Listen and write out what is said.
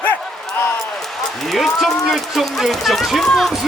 열정 열정 열정 신범수.